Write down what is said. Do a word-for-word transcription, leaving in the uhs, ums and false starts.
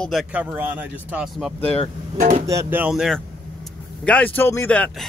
Hold that cover on. I just tossed them up there. We'll get that down there. The guys told me that